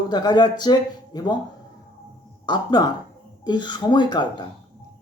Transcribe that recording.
দেখা যাচ্ছে এবং আপনার এই সময়কালটা।